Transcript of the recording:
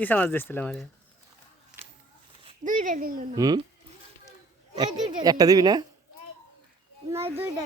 ইসা মাছ দিয়েছিলাম আরে। দুইটা দিল না। হুম, একটা দিবি না? না, দুইটা।